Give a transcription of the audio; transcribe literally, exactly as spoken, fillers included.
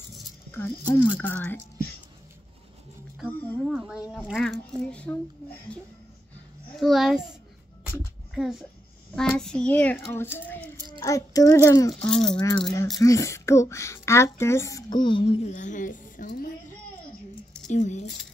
God, oh my God. A couple more laying around here somewhere. Plus, because last year I was, I threw them all around after school. After school, because I had so much. Anyways.